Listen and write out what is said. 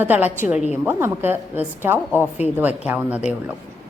തിളച്ച് കഴിയുമ്പോൾ നമുക്ക് സ്റ്റൗ ഓഫ് ചെയ്ത് വയ്ക്കാവുന്നതേ ഉള്ളൂ.